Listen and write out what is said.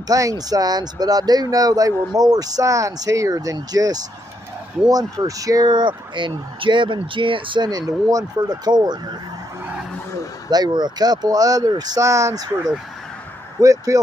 Campaign signs, but I do know they were more signs here than just one for Sheriff and Jevin Jensen and the one for the coroner. They were a couple of other signs for the Whitfield.